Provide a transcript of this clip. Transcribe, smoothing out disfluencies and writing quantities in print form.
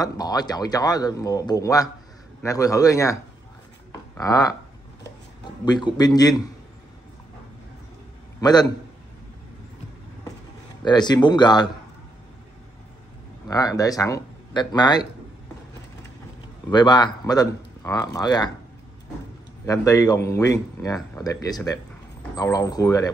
Bỏ chọi chó buồn quá. Nay khui thử đi nha. Đó, cục pin zin mới tinh. Đây là sim 4G. Đó, em để sẵn đét máy V3 mới tinh. Đó, mở ra. Garanti còn nguyên nha, đẹp dễ sợ đẹp. Lâu lâu khui ra đẹp.